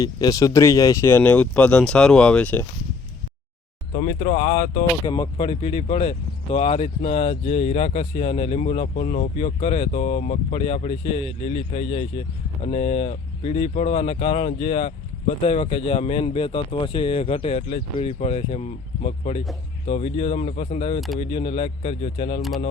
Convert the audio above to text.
એ સુધરી જાય છે અને ઉત્પાદન સારું આવે છે. તો મિત્રો, આ હતો કે મગફળી પીળી પડે તો આ રીતના જે હીરાકસી અને લીંબુના ફૂલનો ઉપયોગ કરે તો મગફળી આપણી છે એ લીલી થઈ જાય છે. અને પીળી પડવાના કારણ જે આ બતાવ્યા કે જે આ મેન બે તત્વો છે એ ઘટે એટલે જ પીળી પડે છે મગફળી. તો વિડીયો તમને પસંદ આવ્યો તો વિડીયોને લાઇક કરજો, ચેનલમાં.